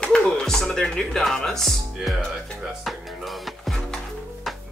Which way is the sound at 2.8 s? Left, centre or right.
Centre.